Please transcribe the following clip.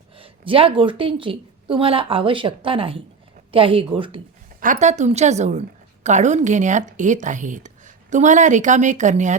ज्या गोष्टींची तुम्हाला आवश्यकता नाही त्याही गोष्टी आता तुमच्याजवळून काढून घेण्यात येत आहेत, तुम्हाला रिकामे करण्यात.